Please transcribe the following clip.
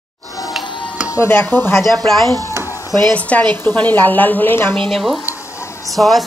তো দেখো ভাজা প্রায় হয়ে এসছে, আর একটুখানি লাল লাল হলেই নামিয়ে নেব। সস।